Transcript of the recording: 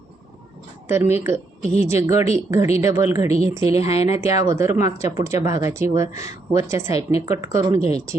तर मी ही जे घडी डबल घडी घेतलेली आहे ना, त्या अगोदर मागच्या पुढच्या भागाची वरच्या साईडने कट करून घ्यायची.